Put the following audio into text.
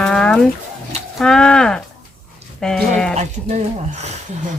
3 5 8 อัดคลิปได้เลยค่ะ